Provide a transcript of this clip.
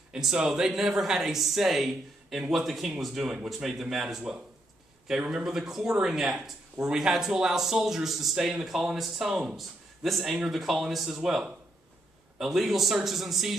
And so they never had a say in what the king was doing, which made them mad as well. Okay, remember the Quartering Act, where we had to allow soldiers to stay in the colonists' homes. This angered the colonists as well. Illegal searches and seizures.